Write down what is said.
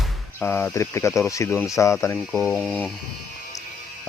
Triple 14 doon sa tanim kong.